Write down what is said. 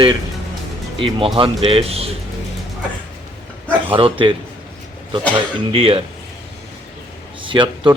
এই মহান দেশ ভারতের তথা ইন্ডিয়ার 76।